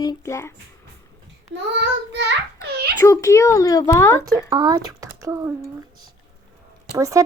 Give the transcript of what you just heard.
Kesinlikle. Ne oldu? Çok iyi oluyor bak. Bakayım. Aa, çok tatlı olmuş. Bu.